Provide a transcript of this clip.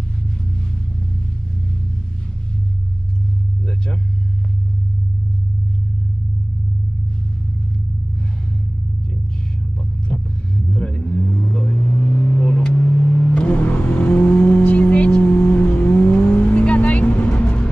10. 5, 4, 3, 2, 1. 50. Stânga 2.